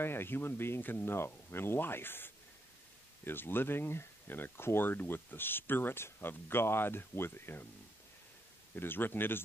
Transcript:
A human being can know in life is living in accord with the Spirit of God within. It is written, it is